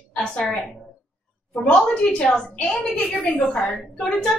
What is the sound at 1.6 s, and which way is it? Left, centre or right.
Speech, centre.